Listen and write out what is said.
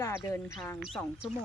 ลาเดินทาง 2 ชั่วโมง